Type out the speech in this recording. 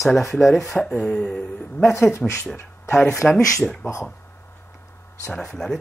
Sələfiləri məth etmişdir, tərifləmişdir. Baxın, sələfiləri.